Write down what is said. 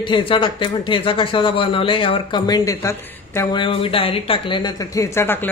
ठेचा टाकते, पण ठेचा कशाचा बनवलाय यावर कमेंट देतात, त्यामुळे मग मी डायरेक्ट टाकले, नाही तर ठेचा टाकल्यावर.